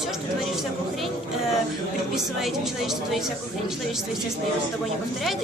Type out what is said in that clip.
Что творишь всякую хрень, предписывая этим человечеству творить всякую хрень, человечество, естественно, ее за тобой не повторяет.